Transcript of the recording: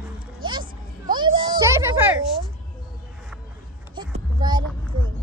Yes, I will. Safe at first. Hit red, green.